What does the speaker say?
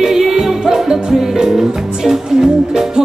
From the tree. Take a look.